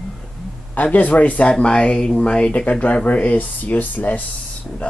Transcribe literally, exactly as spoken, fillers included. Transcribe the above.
I'm just very sad my my Decadriver is useless.